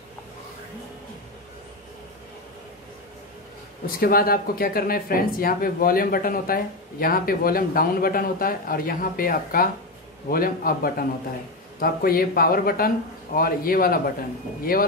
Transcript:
उसके बाद आपको क्या करना है फ्रेंड्स, यहाँ पे वॉल्यूम बटन होता है, यहाँ पे volume down button होता है और यहाँ पे आपका volume up button होता है। तो आपको ये पावर बटन और ये वाला